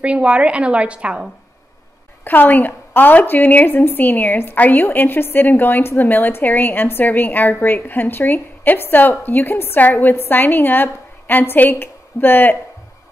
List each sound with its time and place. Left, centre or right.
0.0 s a woman's voice: centre
2.2 s a woman's voice: left